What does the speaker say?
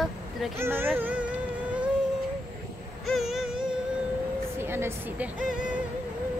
To the camera. Sit on the seat there.